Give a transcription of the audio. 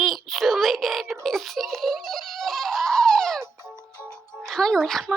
Su verir misin? Hayır.